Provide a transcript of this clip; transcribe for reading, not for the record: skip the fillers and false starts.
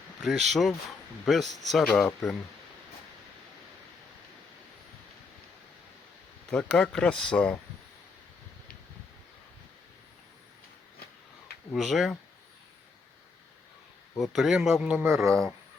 Прийшов без царапин. Така краса. Уже отримав номера.